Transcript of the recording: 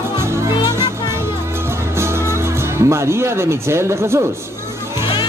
María de Michel de Jesús.